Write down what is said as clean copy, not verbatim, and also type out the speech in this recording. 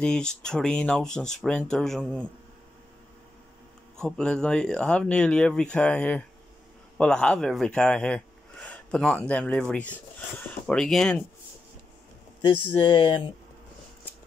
These Torinos and Sprinters and a couple of, I have nearly every car here. Well, I have every car here, but not in them liveries. But again, this is